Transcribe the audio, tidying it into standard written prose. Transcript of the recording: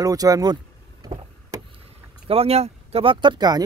Alo cho em luôn. Các bác nhá, các bác tất cả những.